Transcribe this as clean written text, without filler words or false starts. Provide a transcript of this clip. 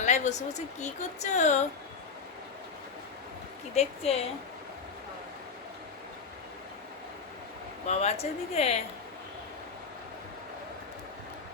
বসে বসে কি করছো? কি দেখছে? বাবা আছে এদিকে?